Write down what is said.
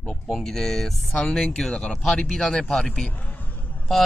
六本木です。3連休だからパリピだね、パリピ。パ